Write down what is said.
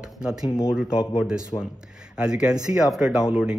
Nothing more to talk about this one. As you can see, after downloading